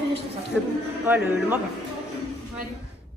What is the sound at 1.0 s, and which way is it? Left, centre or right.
Speech, centre.